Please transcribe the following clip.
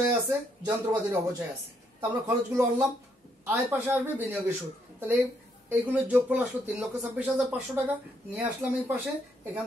আছে, যন্ত্রপাতির অপচয় আছে। তো আমরা খরচগুলো আনলাম, আয় পাশে আসবে বিনিয়োগের সুদ। তাহলে এইগুলোর যোগফল আসলো 3,26,500 টাকা। নিয়ে আসলাম এই পাশে, এখান।